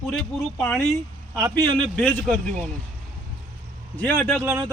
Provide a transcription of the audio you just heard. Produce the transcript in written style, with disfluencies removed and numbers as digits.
પૂરેપૂરું પાણી આપી અને ભેજ કરી દેવાનું છે. જે અડગલાનો.